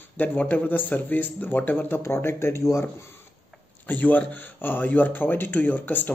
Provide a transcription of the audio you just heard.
That whatever the service, whatever the product that you are provided to your customer.